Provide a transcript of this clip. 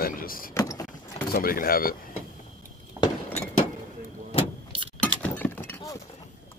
Then just somebody can have it.